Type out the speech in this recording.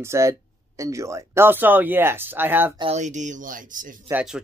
Said, enjoy. Also, yes, I have LED lights, if that's what